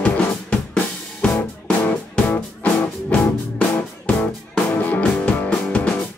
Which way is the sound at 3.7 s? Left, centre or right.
Left.